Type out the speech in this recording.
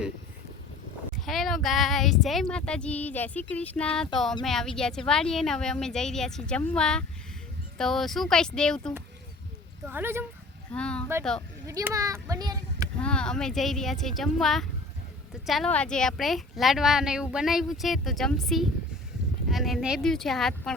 Hello guys, જય માતાજી, જય શ્રી કૃષ્ણ. તો અમે આવી ગયા છે વાડીએ ને હવે અમે જઈ રહ્યા છીએ જમવા. તો શું કહીશ દેવ તું? તો હાલો જમવા. હા, તો વિડીયોમાં બની રહેજો. હા, અમે જઈ રહ્યા છીએ જમવા. તો ચાલો, આજે આપણે લાડવા ને એવું બનાવ્યું છે, તો જમસી. અને નેદ્યું છે, હાથ પણ.